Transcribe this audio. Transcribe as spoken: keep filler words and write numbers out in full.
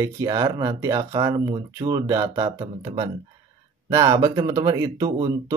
Q R, nanti akan muncul data teman-teman. Nah, bagi teman-teman itu untuk